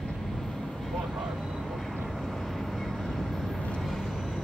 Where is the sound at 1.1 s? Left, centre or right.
Centre.